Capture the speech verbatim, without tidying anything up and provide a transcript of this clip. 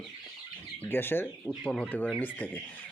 গ্যাসের উৎপন্ন হতে পারে নিচ থেকে।